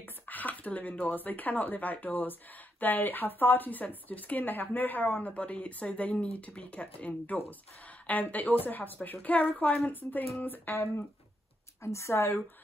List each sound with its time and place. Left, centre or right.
0.0 s speech: left
5.3 s speech: left
11.8 s speech: left